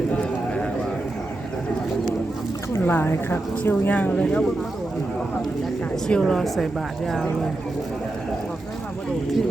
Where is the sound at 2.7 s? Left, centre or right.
Left; by 4.4 s centre.